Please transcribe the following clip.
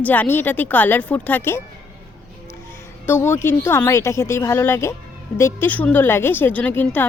জানি এটাতে colour food থাকে, তবুও কিন্তু আমার এটা খেতেই ভালো লাগে, দেখতে সুন্দর লাগে, সেজন্য কিন্তু।